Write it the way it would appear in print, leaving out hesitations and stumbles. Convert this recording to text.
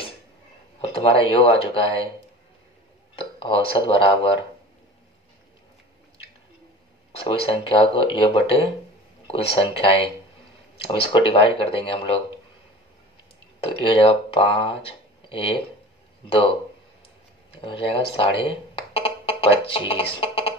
अब तुम्हारा योग आ चुका है, तो औसत बराबर सभी संख्या को योग बटे कुल संख्याएं। अब इसको डिवाइड कर देंगे हम लोग, तो ये हो जाएगा 5 1 2, हो जाएगा 25.5।